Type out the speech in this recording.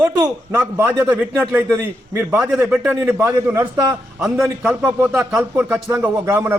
Vote నాకు బాధ్యత పెట్టినట్లయితుంది. మీరు బాధ్యత పెట్టండి, నేను బాధ్యత నడుస్తా, అందరినీ కలపపోతా, కలుపుకొని ఖచ్చితంగా గ్రామ.